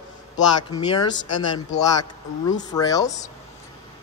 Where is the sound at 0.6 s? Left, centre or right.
Centre.